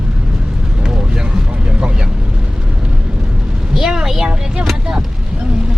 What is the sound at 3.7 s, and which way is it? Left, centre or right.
Vehicle, centre.